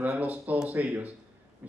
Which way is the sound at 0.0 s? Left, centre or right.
Right.